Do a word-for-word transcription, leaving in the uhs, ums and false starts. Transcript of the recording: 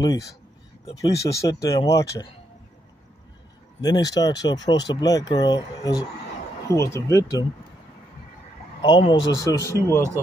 Police. The police just sit there and watch it. Then they started to approach the black girl as, who was the victim, almost as if she was the